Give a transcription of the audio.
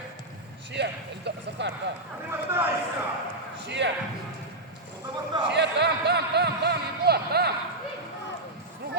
Ще, Захар, так. Ще. Ще там, там, там, там, Егор, там. З другої.